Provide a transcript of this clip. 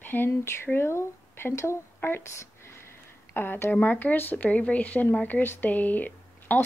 Pentel Arts. They're markers, very, very thin markers. They